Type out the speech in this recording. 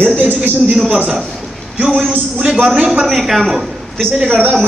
Health education दिनुपर्छ। त्यो उसले गर्नै पर्ने काम हो। त्यसैले गर्दा।